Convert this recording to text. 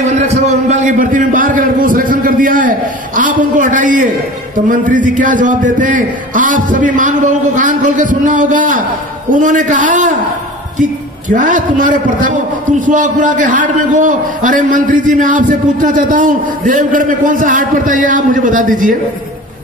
One रक्षक और वनपाल की भर्ती में बाहर के लड़कों को सिलेक्शन कर दिया है, आप उनको हटाइए। तो मंत्री जी क्या जवाब देते हैं, आप सभी महानुभावों को कान खोल के सुनना होगा। उन्होंने कहा कि क्या तुम्हारे प्रताप, तुम सुहागपुरा के हाट में गो। अरे मंत्री जी, मैं आपसे पूछना चाहता हूं, देवगढ़ में कौन सा हाट पड़ता है, ये आप मुझे बता दीजिए।